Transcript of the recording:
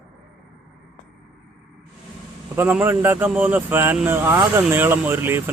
അപ്പോൾ നമ്മൾ ഉണ്ടാക്കാൻ പോകുന്ന ഫാനിന് ആകെ നീളം ഒരു ലീഫിന്.